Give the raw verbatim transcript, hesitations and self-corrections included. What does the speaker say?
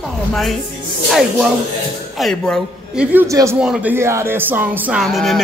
Come on, man. Hey, bro. Hey, bro. If you just wanted to hear how that song sounded in